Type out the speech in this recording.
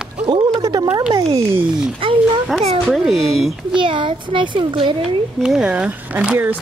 Ooh, look at the mermaid. I love that one. That's pretty. Yeah, it's nice and glittery. Yeah, and here's